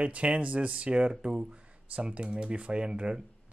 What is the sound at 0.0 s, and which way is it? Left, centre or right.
Speech, right.